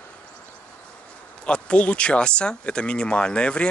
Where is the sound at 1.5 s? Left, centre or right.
Left.